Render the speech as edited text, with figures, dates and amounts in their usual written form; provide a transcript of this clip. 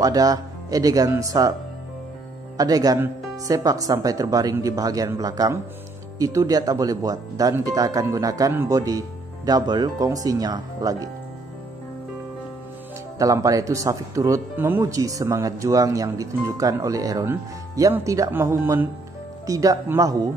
Ada adegan sepak sampai terbaring di bahagian belakang, itu dia tak boleh buat dan kita akan gunakan body double kongsinya lagi. Dalam pada itu, Safiq turut memuji semangat juang yang ditunjukkan oleh Aaron yang tidak mahu.